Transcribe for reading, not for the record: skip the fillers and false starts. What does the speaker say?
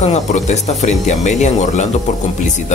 A protesta frente a Melian Orlando por complicidad.